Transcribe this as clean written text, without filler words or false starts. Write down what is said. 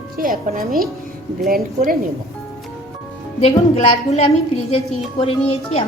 এখন আমি ব্লেন্ড করে নেব। দেখুন, গ্লাসগুলো আমি ফ্রিজে চিল করে নিয়েছি।